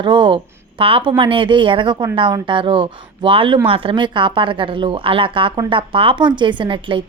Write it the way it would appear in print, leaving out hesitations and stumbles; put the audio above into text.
పాపం అనేది ఎరగకుండా ఉంటారో వాళ్ళు మాత్రమే కాపాడగలరు. అలా కాకుండా పాపం చేసినట్లయితే.